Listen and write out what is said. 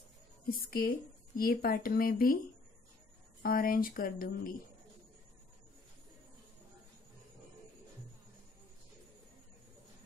इसके ये पार्ट में भी ऑरेंज कर दूंगी।